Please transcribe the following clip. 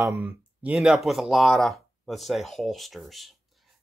You end up with a lot of, let's say, holsters.